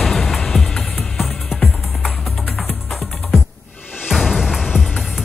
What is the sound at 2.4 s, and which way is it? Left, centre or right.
Music, centre.